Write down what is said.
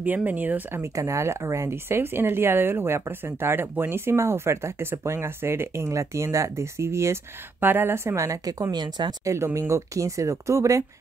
Bienvenidos a mi canal Randy Saves y en el día de hoy les voy a presentar buenísimas ofertas que se pueden hacer en la tienda de CVS para la semana que comienza el domingo 15 de octubre.